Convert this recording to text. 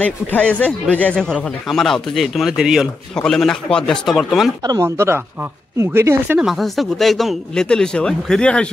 উঠাই আছে, লৈ যাই আছে ঘৰৰ ফালে। আমাৰ আহোঁতে যে এইটো মানে দেৰি হ'ল, সকলোৱে মানে খোৱাত ব্যস্ত বৰ্তমান। আৰু মহন্তদা, মুখেদি খাইছে নে মাথা চাথা গোটেই একদম লেতেল হৈছে? মুখেদিয়ে খাইছো।